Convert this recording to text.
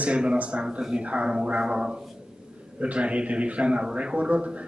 Aztán több mint 3 órával a 57 évig fennálló rekordot.